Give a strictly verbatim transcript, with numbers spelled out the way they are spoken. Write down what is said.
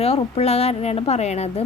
ഉറപ്പുള്ള കാര്യമാണ് പറയണത്.